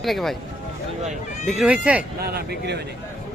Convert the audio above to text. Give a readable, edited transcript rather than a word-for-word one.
নাকি ভাই বিক্রি হয়েছে? না না, বিক্রি হয়নি।